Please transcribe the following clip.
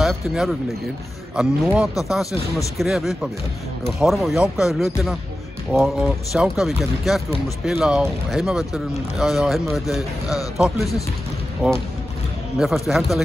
Eftir Njarðvíkurleikinn að nota það sem svona skref upp á við. Við horfa á jákvæðu hlutina og sjá hvað við getum gert. Við vorum að spila á heimavellinum, á heimavelli toppliðsins og mér fannst við henda.